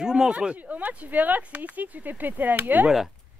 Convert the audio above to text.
Je vous montre. Au moins tu verras que c'est ici que tu t'es pété la gueule. Voilà.